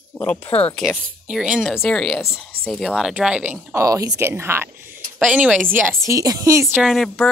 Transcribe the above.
Little perk if you're in those areas. Save you a lot of driving. Oh, he's getting hot. But anyways, yes, he's trying to burrow.